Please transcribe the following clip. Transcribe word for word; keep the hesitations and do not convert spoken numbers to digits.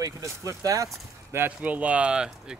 You can just flip that. That will uh,